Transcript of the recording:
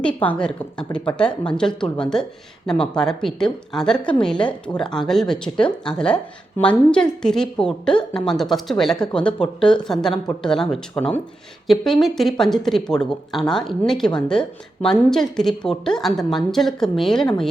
கண்டிப்பாக இருக்கும். அப்படிப்பட்ட மஞ்சள் தூள் வந்து நம்ம பரப்பிட்டு அதற்கு மேலே ஒரு அகல் வச்சுட்டு அதில் மஞ்சள் திரி போட்டு நம்ம அந்த ஃபஸ்ட்டு விளக்குக்கு வந்து பொட்டு சந்தனம் பொட்டு இதெல்லாம் வச்சுக்கணும். எப்பயுமே திரி பஞ்சு திரி போடுவோம். ஆனால் இன்றைக்கி வந்து மஞ்சள் திரி போட்டு அந்த மஞ்சளுக்கு மேலே நம்ம